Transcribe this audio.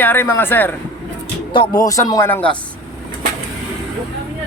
Nangyari, mga sir. To, buhusan mo nga ng gas.